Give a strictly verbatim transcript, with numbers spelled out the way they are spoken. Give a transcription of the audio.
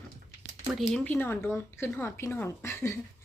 บ่ได้เห็นพี่น้องโดนขึ้นฮอดพี่น้อง